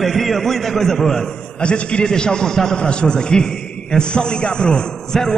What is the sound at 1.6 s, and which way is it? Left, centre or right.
A man's voice, left.